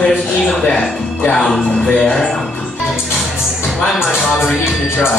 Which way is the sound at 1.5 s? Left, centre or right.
Centre.